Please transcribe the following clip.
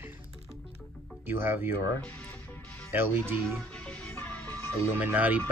You have your LED Illuminati.